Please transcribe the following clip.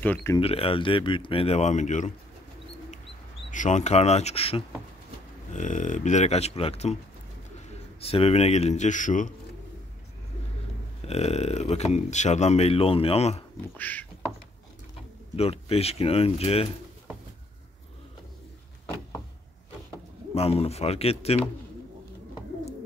4 gündür elde büyütmeye devam ediyorum. Şu an karnı aç kuşun. Bilerek aç bıraktım. Sebebine gelince şu. Bakın dışarıdan belli olmuyor ama bu kuş 4-5 gün önce ben bunu fark ettim.